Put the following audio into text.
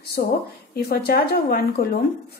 So if a charge of 1 coulomb